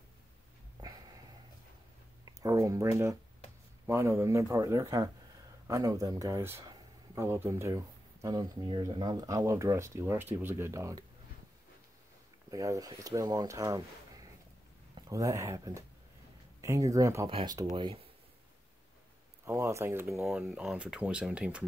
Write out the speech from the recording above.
Earl and Brenda. Well, I know them. They're kind of, I know them guys. I love them too. I know them from years, and I loved Rusty. Rusty was a good dog. But guys, it's been a long time. Well, that happened. And your grandpa passed away. A lot of things have been going on for 2017 for